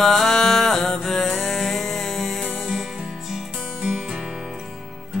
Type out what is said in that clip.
Ma być.